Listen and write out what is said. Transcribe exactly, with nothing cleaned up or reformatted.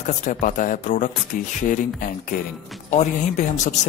का स्टेप आता है प्रोडक्ट्स की sharing and caring. और यहीं पे हम सबसे।